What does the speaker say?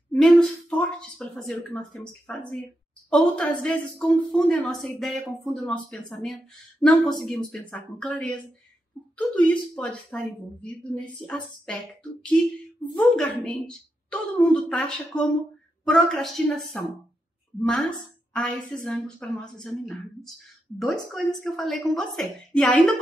menos fortes para fazer o que nós temos que fazer. Outras vezes confundem a nossa ideia, confundem o nosso pensamento, não conseguimos pensar com clareza. Tudo isso pode estar envolvido nesse aspecto que vulgarmente todo mundo taxa como procrastinação. Mas há esses ângulos para nós examinarmos. Duas coisas que eu falei com você. E ainda